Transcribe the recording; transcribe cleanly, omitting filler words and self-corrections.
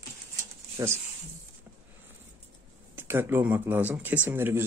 Biraz dikkatli olmak lazım. Kesimleri güzel.